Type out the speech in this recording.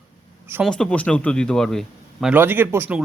সমস্ত প্রশ্নের উত্তর দিতে পারবে, মানে লজিকের প্রশ্নগুলো।